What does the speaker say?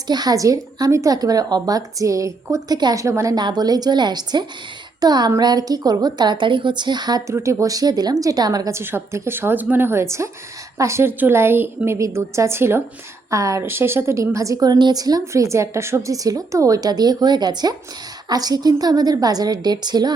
আজকে হাজির। আমি তো একেবারে অবাক যে কোত্থেকে আসলো, মানে না বলেই চলে আসছে। তো আমরা আর কি করব, তাড়াতাড়ি হচ্ছে হাত রুটি বসিয়ে দিলাম, যেটা আমার কাছে সবথেকে সহজ মনে হয়েছে। পাশের চুলায় মেবি দুধ চা ছিল, আর সেই সাথে ডিম ভাজি করে নিয়েছিলাম। ফ্রিজে একটা সবজি ছিল, তো ওইটা দিয়ে হয়ে গেছে। আজকে কিন্তু আমাদের বাজারের ডেট ছিল।